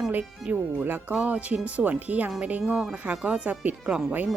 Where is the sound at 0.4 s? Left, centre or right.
Right.